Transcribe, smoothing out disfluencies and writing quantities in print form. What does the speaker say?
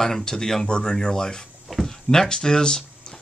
Them to the young birder in your life. Next is